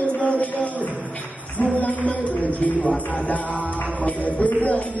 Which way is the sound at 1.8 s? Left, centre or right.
Left.